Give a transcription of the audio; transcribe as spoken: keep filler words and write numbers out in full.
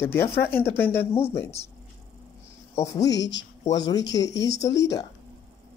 The Biafra Independence Movement, of which Uwazuruike is the leader.